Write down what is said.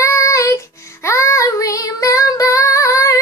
I remember.